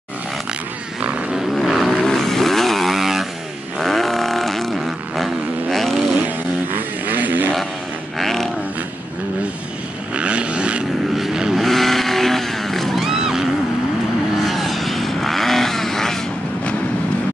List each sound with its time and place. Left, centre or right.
1.7 s vehicle: centre
3.8 s a sound: centre
7.1 s music: right
8.2 s a sound: centre
10.1 s vehicle: right
11.1 s vehicle: centre
11.6 s vehicle: centre
12.9 s a sound: centre
14.4 s vehicle: centre